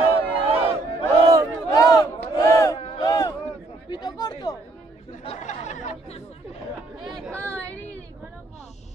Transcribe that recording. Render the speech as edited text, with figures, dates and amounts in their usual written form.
Pito corto. Es todo verídico, loco.